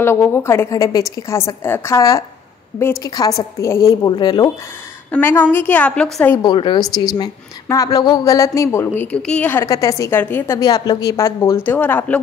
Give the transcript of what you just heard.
लोगों को खड़े खड़े बेच के खा सकती है, यही बोल रहे हैं लोग। तो मैं कहूँगी कि आप लोग सही बोल रहे हो इस चीज़ में, मैं आप लोगों को गलत नहीं बोलूँगी, क्योंकि ये हरकत ऐसी करती है तभी आप लोग ये बात बोलते हो। और आप लोग।